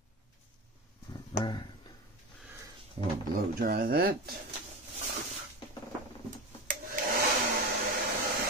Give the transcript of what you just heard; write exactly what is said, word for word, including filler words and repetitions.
All right. We'll blow dry that.